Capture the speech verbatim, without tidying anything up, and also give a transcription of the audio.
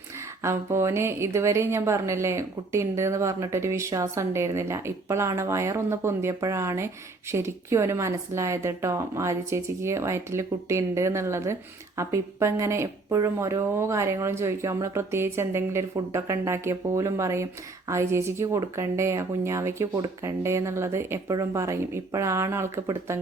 അപ്പോൾ ഓന് ഇതുവരെ ഞാൻ പറഞ്ഞില്ലേ കുട്ടി ഉണ്ട് എന്ന് പറഞ്ഞിട്ടൊരു വിശ്വാസം ഉണ്ടായിരുന്നില്ല. ഇപ്പോഴാണ് വയറൊന്ന് പൊന്തിയപ്പോഴാണ് ശരിക്കും ഓന് മനസ്സിലായത് കേട്ടോ, ആദി ചേച്ചിക്ക് വയറ്റിൽ കുട്ടിയുണ്ട് എന്നുള്ളത്. അപ്പം ഇപ്പം ഇങ്ങനെ എപ്പോഴും ഓരോ കാര്യങ്ങളും ചോദിക്കും. നമ്മൾ പ്രത്യേകിച്ച് എന്തെങ്കിലും ഒരു ഫുഡൊക്കെ ഉണ്ടാക്കിയാൽ പോലും പറയും, ആദി ചേച്ചിക്ക് കൊടുക്കണ്ടേ, ആ കുഞ്ഞാവയ്ക്ക് കൊടുക്കണ്ടേ എന്നുള്ളത് എപ്പോഴും പറയും. ഇപ്പോഴാണ് ആൾക്ക് പിടുത്തം.